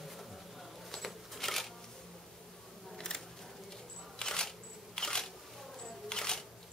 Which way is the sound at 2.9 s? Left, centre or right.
Centre.